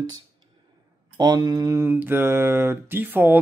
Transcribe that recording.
On the default